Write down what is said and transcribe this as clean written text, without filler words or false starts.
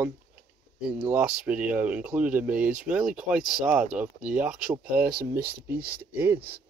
In the last video, including me, is really quite sad of the actual person MrBeast is.